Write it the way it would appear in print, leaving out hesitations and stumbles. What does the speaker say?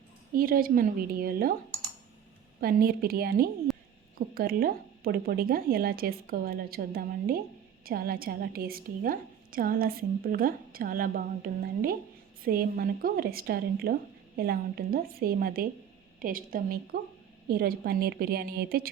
ఈరోజు మన వీడియోలో పన్నీర్ బిర్యానీ కుక్కర్లో పొడి పొడిగా ఎలా చేసుకోవాలో చూద్దామండి. చాలా చాలా టేస్టీగా, చాలా సింపుల్గా, చాలా బాగుంటుందండి. సేమ్ మనకు రెస్టారెంట్లో ఎలా ఉంటుందో సేమ్ అదే టేస్ట్తో మీకు ఈరోజు పన్నీర్ బిర్యానీ అయితే.